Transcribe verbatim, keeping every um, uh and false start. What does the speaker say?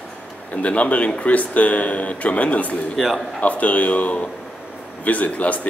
And the number increased uh, tremendously Yeah. after your visit last year.